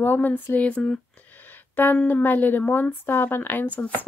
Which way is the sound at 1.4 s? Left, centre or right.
Left.